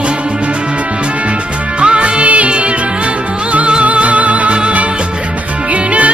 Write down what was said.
Ayrılık günü.